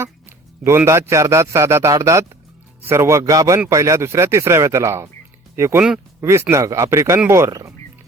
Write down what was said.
दोन दात, चार दात, सहा दात, आठ दात, सर्व गाभण, पहिल्या, दुसऱ्या, तिसऱ्या वेताला. एकूण 20 नग, आफ्रिकन बोर.